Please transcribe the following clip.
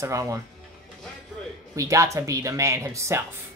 The wrong one. We got to be the man himself.